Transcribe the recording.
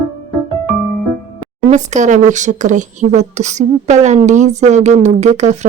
ನಮಸ್ಕಾರ ವೀಕ್ಷಕರೇ, ಇವತ್ತು ಸಿಂಪಲ್ ಆ್ಯಂಡ್ ಈಸಿಯಾಗಿ ನುಗ್ಗೆಕಾಯಿ ಫ್ರೈ.